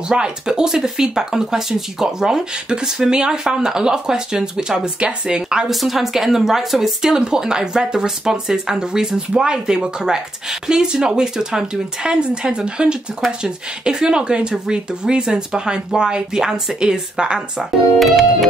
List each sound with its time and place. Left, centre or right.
0.1 s speech: centre
5.7 s speech: centre; by 17.6 s right
17.9 s music: centre